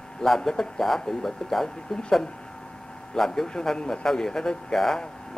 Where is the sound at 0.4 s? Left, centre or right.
Centre.